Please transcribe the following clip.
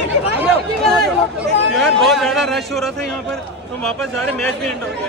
यार बहुत ज़्यादा रश हो रहा था यहाँ पर, हम वापस जा रहे हैं, मैच भी एंड हो गया।